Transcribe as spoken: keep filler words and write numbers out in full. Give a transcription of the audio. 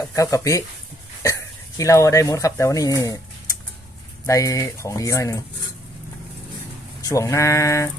กับกะปิ ขี้เหล้าได้หมดครับ แต่ว่านี่ ได้ของดีหน่อยหนึ่ง ช่วงหน้า